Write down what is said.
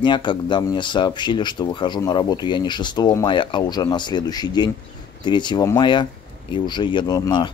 Дня, когда мне сообщили, что выхожу на работу я не 6 мая, а уже на следующий день, 3 мая, и уже еду на